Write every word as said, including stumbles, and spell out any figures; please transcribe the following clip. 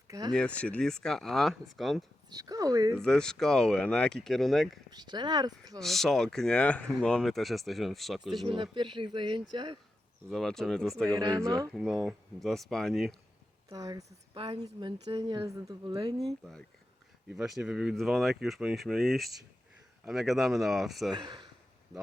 Nie z siedliska, a skąd? Z szkoły. Ze szkoły. A na jaki kierunek? Pszczelarstwo. Szok, nie? No my też jesteśmy w szoku, że no. Jesteśmy na pierwszych zajęciach. Zobaczymy, co z tego Ósmej wyjdzie. rano. No, zaspani. Tak, zaspani, zmęczeni, ale zadowoleni. Tak. I właśnie wybił dzwonek, już powinniśmy iść. A my gadamy na ławce.